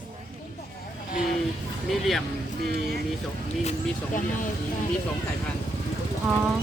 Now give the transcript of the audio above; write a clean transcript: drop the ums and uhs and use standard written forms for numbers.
มีเหลี่ยมมีสองเหลี่ยมมีสองสายพันธุ์ อ๋อ